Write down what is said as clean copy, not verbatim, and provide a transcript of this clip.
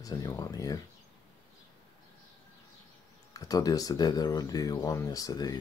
Is anyone here? I thought yesterday there would be one yesterday.